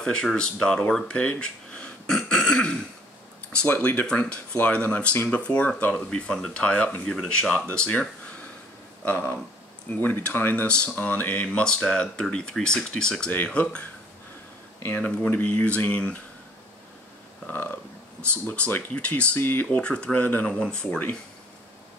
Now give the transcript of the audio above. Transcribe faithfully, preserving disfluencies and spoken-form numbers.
Fishers dot org page. Slightly different fly than I've seen before. I thought it would be fun to tie up and give it a shot this year. Um, I'm going to be tying this on a Mustad thirty-three sixty-six A hook, and I'm going to be using, uh, this looks like U T C Ultra Thread and a one forty.